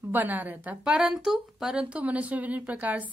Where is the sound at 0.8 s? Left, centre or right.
Centre.